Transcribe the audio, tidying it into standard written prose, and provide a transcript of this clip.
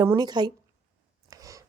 জামুনই খাই।